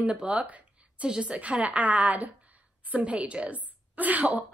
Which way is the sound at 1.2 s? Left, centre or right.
Right.